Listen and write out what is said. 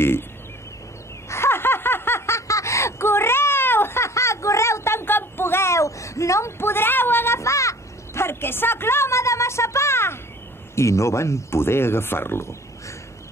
Correu! Correu tant com pugueu! No em podreu agafar, perquè sóc l'home de massapà! I no van poder agafar-lo.